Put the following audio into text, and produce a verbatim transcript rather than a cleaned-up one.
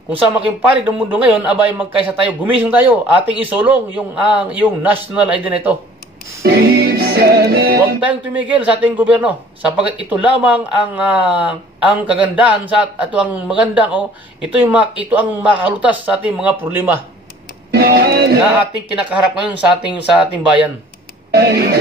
Kung sa making panig ng mundo ngayon, abay magkaisa tayo, gumising tayo, ating isulong yung, uh, yung national I D na ito. Huwag tayong tumigil sa ating gobyerno sapagkat ito lamang ang uh, ang kagandahan sa ito ang magandang oh, ito yung ito ang makalutas sa ating mga problema na ating kinakaharap ngayon sa ating sa ating bayan.